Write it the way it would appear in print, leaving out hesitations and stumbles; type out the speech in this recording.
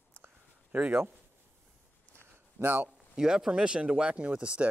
Here you go. Now, you have permission to whack me with a stick.